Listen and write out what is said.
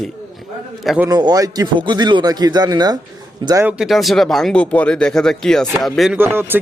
এখনো ওই কি ফকু দিল নাকি জানি না। যাই হোক, ট্রানজিস্টারটা ভাঙবো পরে, দেখা যাক কি আছে। আর মেন কথা হচ্ছে।